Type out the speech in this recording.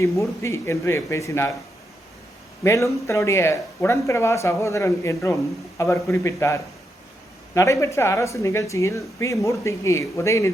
மூர்த்தி என்று பேசினார். மேலும் தன்னுடைய உடன்பிறவா சகோதரன் என்றும் அவர் குறிப்பிட்டார். நடைபெற்ற அரசு நிகழ்ச்சியில் பி. மூர்த்திக்கு உதயநிதி.